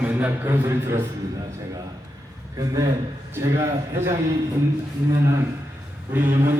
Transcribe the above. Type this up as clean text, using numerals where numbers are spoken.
맨날 그런 소리 들었습니다, 제가. 그런데 제가 회장이 있는 한 우리 일본.